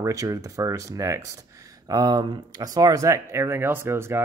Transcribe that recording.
Richard the First next. As far as that, everything else goes, guys,